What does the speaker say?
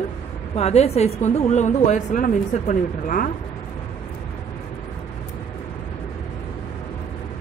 இப்போ அதே சைஸ்க்கு வந்து உள்ளே வந்து ஒயர்ஸ்லாம் நம்ம இன்சர்ட் பண்ணி விட்டுறலாம்.